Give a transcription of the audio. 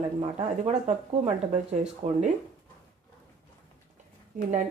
అనమాట. అది కూడా తక్కువ మంట మీద చేసుకోండి. ఈ